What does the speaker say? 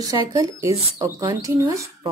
Cycle is a continuous.